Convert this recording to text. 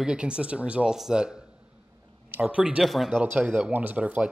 We get consistent results that are pretty different. That'll tell you that one is a better flight.